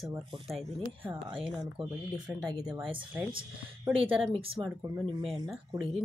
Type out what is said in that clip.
Over ಕೊಡ್ತಾಯಿದ್ದೀನಿ, ಏನು ಅನ್ಕೋಬೇಡಿ, different ಆಗಿದೆ voice friends. ನೋಡಿ, ಈ ಥರ ಮಿಕ್ಸ್ ಮಾಡಿಕೊಂಡು ನಿಂಬೆಹಣ್ಣು ಕುಡೀರಿ.